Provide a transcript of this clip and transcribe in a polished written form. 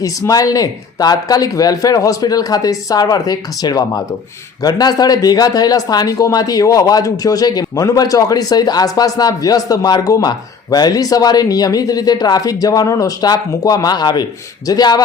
ઇસ્માઇલને તાત્કાલિક welfare hospital ખાતે સારવારથી ખસેડવામાં આવ્યો. ઘટના સ્થળે ભેગા થયેલા સ્થાનિકોમાંથી એવો અવાજ ઉઠ્યો છે કે મનુબર ચોકડી સહિત આસપાસના વ્યસ્ત માર્ગોમાં વહેલી સવારે નિયમિત રીતે ટ્રાફિક જવાનોનો સ્ટાફ મૂકવામાં આવે, જેથી આવા